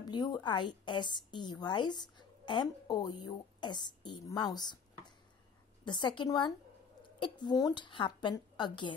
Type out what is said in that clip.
W-I-S-E, wise, M-O-U-S-E, mouse. The second one, it won't happen again.